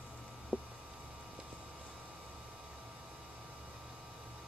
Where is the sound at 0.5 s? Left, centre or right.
Left.